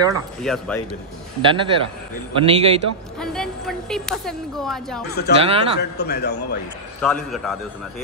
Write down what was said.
Yes भाई बिल्कुल। Done है तेरा? और नहीं गई तो? 120% गोवा जाओ। 140% तो मैं जाऊंगा भाई, 40 घटा दे उसमें से।